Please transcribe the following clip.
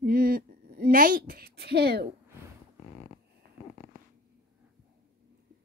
Night 2.